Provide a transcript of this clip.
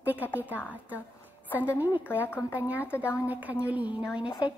Decapitato. San Domenico è accompagnato da un cagnolino, in effetti.